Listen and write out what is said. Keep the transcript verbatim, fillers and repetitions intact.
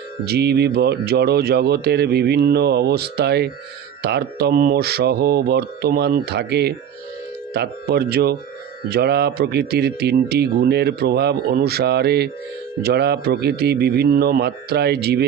জীব জড় জগতের বিভিন্ন অবস্থায় তারতম্য সহ বর্তমান থাকে। তাৎপর্য, জড়া প্রকৃতির তিনটি গুণের প্রভাব অনুসারে জড়া প্রকৃতি বিভিন্ন মাত্রায় জীবের।